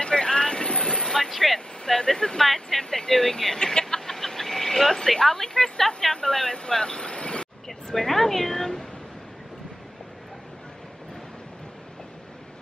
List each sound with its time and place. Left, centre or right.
0.0 s vehicle: left
1.0 s vehicle: centre
1.3 s speech: centre
1.9 s speech: left
3.9 s speech: centre; by 7.4 s left
7.6 s speech: centre